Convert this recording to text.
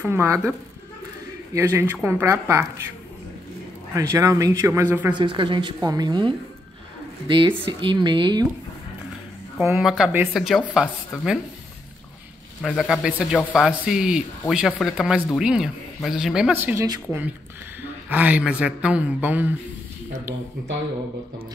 Defumada e a gente compra à parte. Mas geralmente eu mais o Francisco a gente come um desse e meio com uma cabeça de alface, tá vendo? Mas a cabeça de alface, hoje a folha tá mais durinha, mas mesmo assim a gente come. Ai, mas é tão bom. É bom com taioba também.